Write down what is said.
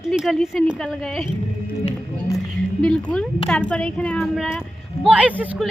গলি সে নিকল গয়ে। বিলকুল। তারপরে এখানে আমরা বয়েজ স্কুলে।